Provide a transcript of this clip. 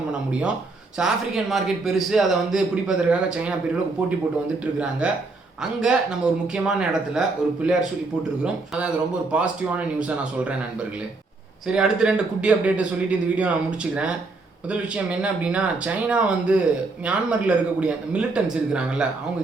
பண்ண முடியும். So African market பெருசு, அதை வந்து பிடிப்பதற்காக சைனா பெரிய அளவுக்கு போட்டி போட்டு வந்துட்டு இருக்கிறாங்க. அங்கே நம்ம ஒரு முக்கியமான இடத்துல ஒரு பிள்ளையார் சொல்லி போட்டிருக்கிறோம். அதாவது ரொம்ப ஒரு பாசிட்டிவான நியூஸாக நான் சொல்கிறேன் நண்பர்களே. சரி, அடுத்த ரெண்டு குட்டி அப்டேட்டை சொல்லிட்டு இந்த வீடியோ நான் முடிச்சுக்கிறேன். முதல் விஷயம் என்ன அப்படின்னா, சைனா வந்து மியான்மரில் இருக்கக்கூடிய அந்த மிலிட்டன்ஸ் இருக்கிறாங்கல்ல, அவங்க